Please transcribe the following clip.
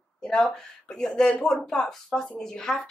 You know, but the important part of flossing is you have